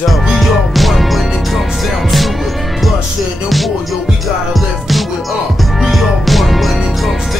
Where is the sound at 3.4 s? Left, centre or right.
Centre.